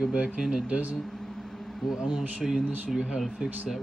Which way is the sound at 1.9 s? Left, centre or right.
Centre.